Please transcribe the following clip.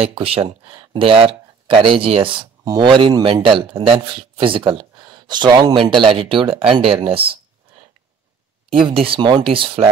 Like cushion. They are courageous, more in mental than physical. Strong mental attitude and dareness. If this mount is flat.